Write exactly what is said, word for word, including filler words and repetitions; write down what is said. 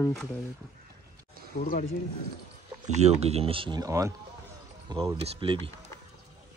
ये होगी जी machine on. वाह, डिस्प्ले भी।